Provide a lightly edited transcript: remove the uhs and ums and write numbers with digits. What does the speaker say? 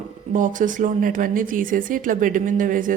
బాక్సెస్లో ఉన్నటువన్నీ తీసేసి ఇట్లా బెడ్ మీద వేసేసి.